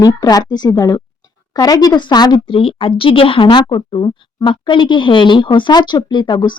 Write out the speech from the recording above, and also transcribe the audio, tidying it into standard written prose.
ಪ್ರಾರ್ಥಿಸಿದಳು. ಕರಗಿದ ಸಾವಿತ್ರಿ ಅಜ್ಜಿಗೆ ಹಣ ಕೊಟ್ಟು ಮಕ್ಕಳಿಗೆ ಹೇಳಿ ಹೊಸ ಚೊಪ್ಲಿ.